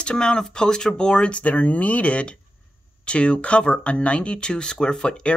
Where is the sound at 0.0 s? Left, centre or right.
Centre.